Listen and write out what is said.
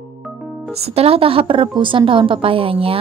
Setelah tahap perebusan daun pepayanya,